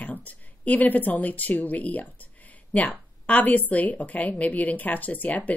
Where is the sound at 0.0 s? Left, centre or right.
Left.